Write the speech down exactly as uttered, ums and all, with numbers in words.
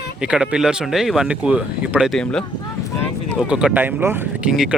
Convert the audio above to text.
ఇక్కడ పిల్లర్స్ ఉండే, ఇవన్నీ కూ- ఇప్పుడైతే ఏం లేవు. ఒక్కొక్క టైంలో కింగ్ ఇక్కడ.